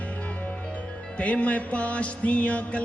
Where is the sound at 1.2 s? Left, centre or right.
Left.